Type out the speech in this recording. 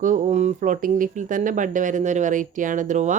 Floating ലീഫിൽ തന്നെ bud വരുന്ന ഒരു വെറൈറ്റിയാണ് ധ്രുവ.